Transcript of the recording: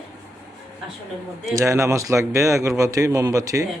আসনের মধ্যে জায়নামাজ লাগবে, আগরবাতি, মোমবাতি। হ্যাঁ।